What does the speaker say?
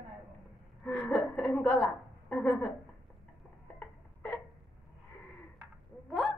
ଗଲା।